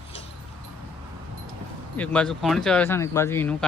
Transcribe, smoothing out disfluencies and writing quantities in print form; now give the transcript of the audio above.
એક બાજુ ખોણ ચડે છે ને એક બાજુ એનું.